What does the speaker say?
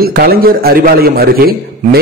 கலைஞர் அறிவாலயம் அருகே.